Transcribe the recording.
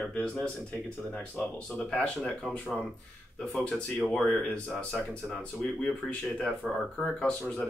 Business and take it to the next level. So the passion that comes from the folks at CEO Warrior is second to none. So we appreciate that for our current customers that